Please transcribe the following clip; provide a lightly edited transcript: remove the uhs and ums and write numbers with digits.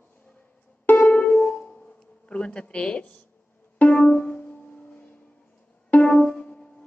Pergunta 3.